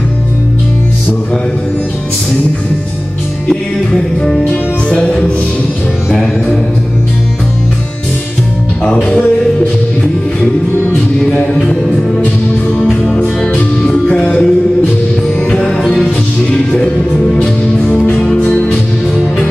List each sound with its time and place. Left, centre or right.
3.4 s music: centre
12.8 s music: centre
15.8 s music: centre
16.5 s music: centre